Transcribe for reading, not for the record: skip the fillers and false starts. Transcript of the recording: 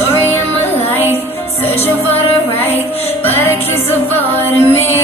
Story of my life, searching for the right, but it keeps avoiding me.